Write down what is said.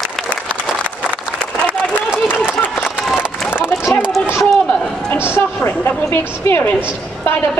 And I've not even touched on the terrible trauma and suffering that will be experienced by the